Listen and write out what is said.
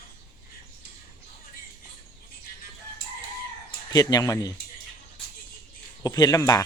เพชรหยังมานี่ โอ้เพชรลำบาก